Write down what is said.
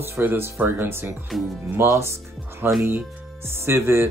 For this fragrance include musk, honey, civet,